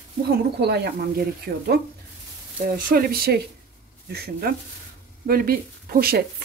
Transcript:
Bu hamuru kolay yapmam gerekiyordu. Şöyle bir şey düşündüm. Böyle bir poşet.